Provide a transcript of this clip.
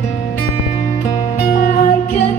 I can.